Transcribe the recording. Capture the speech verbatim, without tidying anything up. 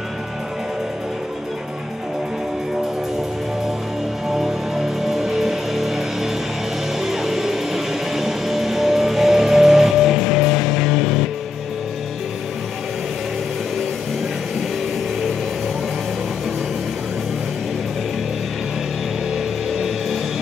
(no speech)